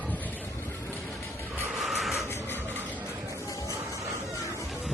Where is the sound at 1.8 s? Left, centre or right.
Centre.